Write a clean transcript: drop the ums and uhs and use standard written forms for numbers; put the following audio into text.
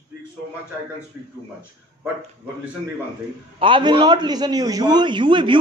Speak so much, I can speak too much. But listen me one thing. I will not listen you. You.